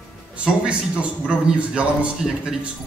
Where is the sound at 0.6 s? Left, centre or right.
Centre.